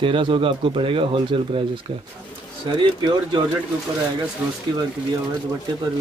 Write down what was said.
1300 का आपको पड़ेगा होलसेल प्राइस इसका। सर ये प्योर जॉर्जेट के ऊपर आएगा, स्वारोवस्की वर्क दिया हुआ है, दुपट्टे पर।